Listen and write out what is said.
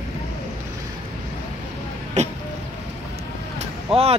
Oh,